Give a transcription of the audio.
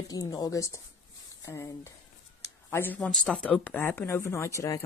13 August, and I just want stuff to happen overnight so that I can.